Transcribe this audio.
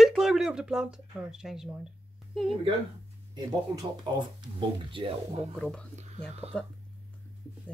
He's climbing over the plant. Oh, he's changed his mind. Here we go. A bottle top of bug gel. Bug grub. Yeah, pop that.